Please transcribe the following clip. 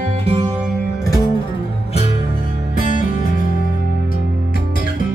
(no speech)